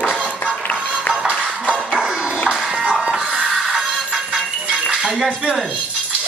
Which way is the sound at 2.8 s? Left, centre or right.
Right.